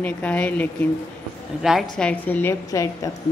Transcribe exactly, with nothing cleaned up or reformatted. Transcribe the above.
का है, लेकिन राइट साइड से लेफ्ट साइड तक।